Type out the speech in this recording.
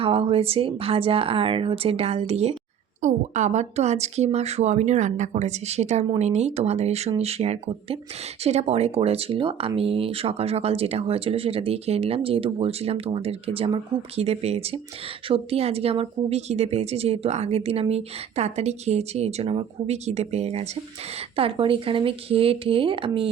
খাওয়া হয়েছে ভাজা আর হচ্ছে ডাল দিয়ে। ও আবার তো আজকে মা সোয়াবিনও রান্না করেছে, সেটার মনে নেই তোমাদের সঙ্গে শেয়ার করতে, সেটা পরে করেছিল। আমি সকাল সকাল যেটা হয়েছিল সেটা দিয়ে খেয়ে নিলাম। যেহেতু বলছিলাম তোমাদেরকে যে আমার খুব খিদে পেয়েছে, সত্যি আজকে আমার খুবই খিদে পেয়েছে, যেহেতু আগের দিন আমি তাড়াতাড়ি খেয়েছি, এর জন্য আমার খুবই খিদে পেয়ে গেছে। তারপরে এখানে আমি খেয়ে ঠেয়ে আমি।